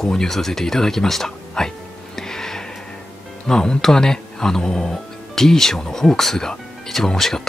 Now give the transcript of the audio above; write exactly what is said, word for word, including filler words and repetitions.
購入させていただきました。はい。まあ本当はね、あの D 賞のホークスが一番欲しかった。